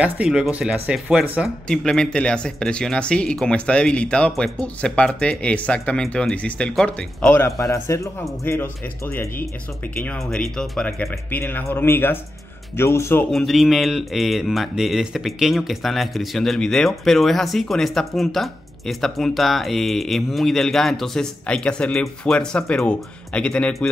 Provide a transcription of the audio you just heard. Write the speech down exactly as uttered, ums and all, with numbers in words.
Y luego se le hace fuerza, simplemente le haces presión así y como está debilitado, pues ¡pum!, se parte exactamente donde hiciste el corte. Ahora, para hacer los agujeros estos de allí, esos pequeños agujeritos para que respiren las hormigas, yo uso un Dremel eh, de, de este pequeño que está en la descripción del video, pero es así con esta punta. Esta punta eh, es muy delgada, entonces hay que hacerle fuerza, pero hay que tener cuidado.